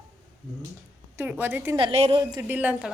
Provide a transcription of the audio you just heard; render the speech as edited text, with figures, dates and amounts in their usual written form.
ಒದೆ ತಿಂದು ಅಲ್ಲೇ ಇರೋ, ದುಡ್ಡಿಲ್ಲ ಅಂತಳ.